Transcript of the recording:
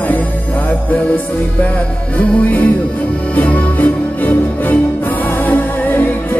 I fell asleep at the wheel.